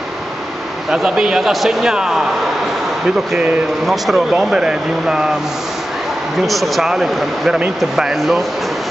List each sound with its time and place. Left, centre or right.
0.8 s speech: centre
3.8 s speech: centre
4.3 s speech: centre
6.4 s speech: centre